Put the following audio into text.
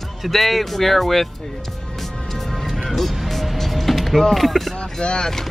Today we are with... Oh, fuck that.